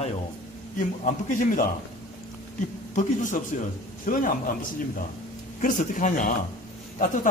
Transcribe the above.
이게 안 벗겨집니다. 이 벗겨질 수 없어요. 전혀 안 벗겨집니다. 그래서 어떻게 하냐. 따뜻한.